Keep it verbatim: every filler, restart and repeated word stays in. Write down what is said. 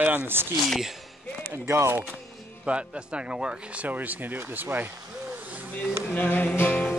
On the ski and go, but that's not gonna work, so we're just gonna do it this way. Midnight.